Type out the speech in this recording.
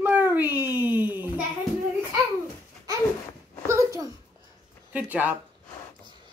Murray. And good job. Good job.